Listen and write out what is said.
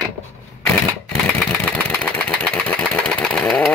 (no speech)